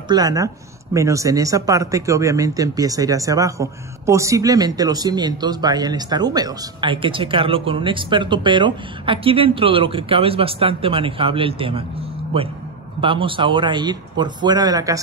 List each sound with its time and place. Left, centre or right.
0.1 s speech: centre